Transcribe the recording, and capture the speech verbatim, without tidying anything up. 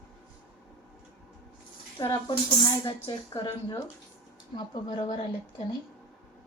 तर आपण पुन्हा एकदा चेक करून घेऊ, माप बरोबर आलेत का नाही.